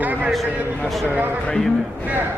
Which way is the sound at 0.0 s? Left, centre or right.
Right.